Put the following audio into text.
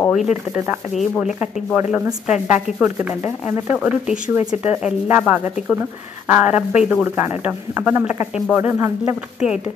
ഓയിലെടുത്തിട്ട് അതേപോലെ കട്ടിംഗ് ബോർഡിലൊന്ന് സ്പ്രെഡാക്കി കൊടുക്കുന്നുണ്ട്. എന്നിട്ട് ഒരു ടിഷ്യൂ വെച്ചിട്ട് എല്ലാ ഭാഗത്തേക്കൊന്ന് റബ്ബ് ചെയ്ത് കൊടുക്കുകയാണ് കേട്ടോ. അപ്പോൾ നമ്മുടെ കട്ടിംഗ് ബോർഡ് നല്ല വൃത്തിയായിട്ട്.